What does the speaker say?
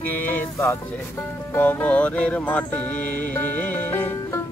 আছে কবরের মাটি।